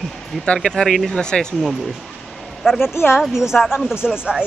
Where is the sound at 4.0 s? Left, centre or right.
Right.